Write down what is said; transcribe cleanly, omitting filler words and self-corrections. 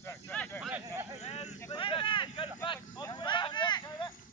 Play back. You got it back. All the way back.